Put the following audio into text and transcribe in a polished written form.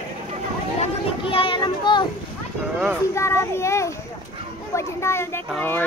रंग भी किया है अलम को, सिंगारा भी है, ऊपर झंडा देख रहे हैं।